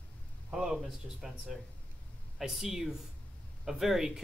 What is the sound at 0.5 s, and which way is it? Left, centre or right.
Speech, centre.